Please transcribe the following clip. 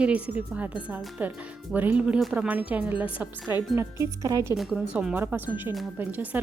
Recipe पाहत असाल तर वरील व्हिडिओप्रमाणे चॅनलला सबस्क्राईब नक्कीच करा, जेणेकरून सोमवारपासून शनिवारपर्यंत सर्व.